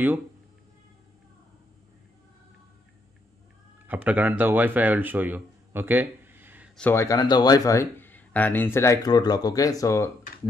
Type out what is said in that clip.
You after connect the Wi-Fi, I will show you. Okay, so I connect the Wi-Fi and inside iCloud lock. Okay, so.